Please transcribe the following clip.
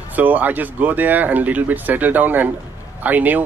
So I just go there and a little bit settle down, and I knew.